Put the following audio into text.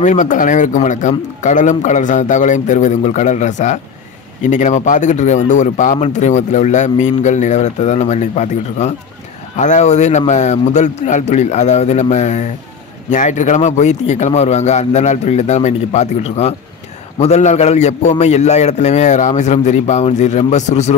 தமிழ் மக்கள் அனைவருக்கும் வணக்கம். கடலும் கடல் சார்ந்த தகவலையும் தருவது உங்கள் கடல் ரசா. இன்றைக்கி நம்ம பார்த்துக்கிட்டு இருக்க வந்து ஒரு பாம்பன் துறைமுகத்தில் உள்ள மீன்கள் நிலவரத்தை தான் நம்ம இன்றைக்கி பார்த்துக்கிட்டு இருக்கோம். அதாவது நம்ம முதல் நாள் தொழில், அதாவது நம்ம ஞாயிற்றுக்கிழமை போய் திங்கக்கிழமை வருவாங்க, அந்த நாள் தொழிலை தான் நம்ம இன்றைக்கி பார்த்துக்கிட்டு இருக்கோம். முதல் நாள் கடல் எப்போவுமே எல்லா இடத்துலையுமே ராமேஸ்வரம் சரி பாம்பன் சரி ரொம்ப சுறுசுறுப்பாக.